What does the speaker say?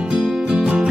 (no speech)